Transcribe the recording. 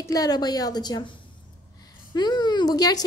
Arabayı alacağım. Bu gerçekten.